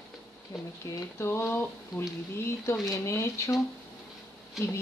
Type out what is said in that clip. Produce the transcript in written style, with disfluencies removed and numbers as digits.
Que me quede todo pulidito, bien hecho y